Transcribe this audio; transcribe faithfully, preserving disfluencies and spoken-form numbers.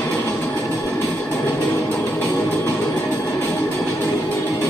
(no speech)